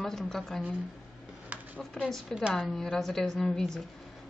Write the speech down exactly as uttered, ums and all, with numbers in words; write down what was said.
Смотрим, как они. Ну, в принципе, да, они в разрезанном виде.